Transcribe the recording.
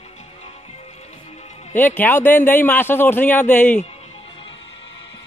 এ খেয়াও দেন দেই মাছ টাছ উঠছে কিনা দেই।